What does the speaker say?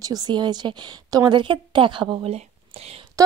Juicy হয়েছে, তোমাদেরকে দেখাবো বলে। তো।